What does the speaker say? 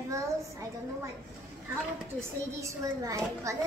I don't know how to say this word, but I gonna.